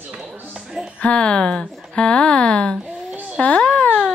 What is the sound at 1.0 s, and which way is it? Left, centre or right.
A child's voice, left.